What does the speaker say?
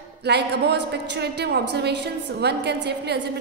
Like above speculative observations, one can safely assume.